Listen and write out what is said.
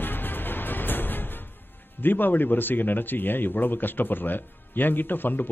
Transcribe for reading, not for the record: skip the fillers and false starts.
தீபாவளி வரிசையை நினைச்சு ஏன் இவ்வளவு கஷ்டப்படுற? என்கிட்ட ஃபண்டு.